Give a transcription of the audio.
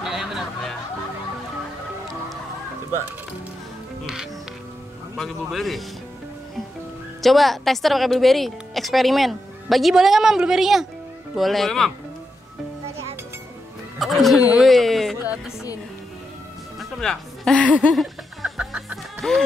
Ya, benar. Ya. Coba. Pakai blueberry. Coba tester pakai blueberry, eksperimen. Bagi boleh nggak, Mam, blueberry-nya? Boleh. Boleh, Mam. Wih. Boleh habisin. Asam ya?